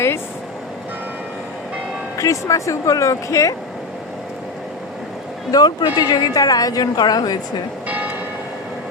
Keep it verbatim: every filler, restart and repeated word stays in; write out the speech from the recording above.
Christmas উপলক্ষে দৌড় প্রতিযোগিতার আয়োজন করা হয়েছে।